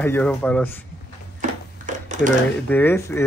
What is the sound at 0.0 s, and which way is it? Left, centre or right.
Speech, centre.